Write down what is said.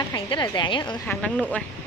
Thành rất là rẻ nhé, ở hàng đang nụ này.